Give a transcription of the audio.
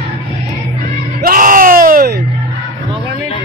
Woi!